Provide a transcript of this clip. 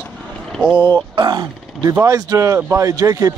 Or devised by JKP.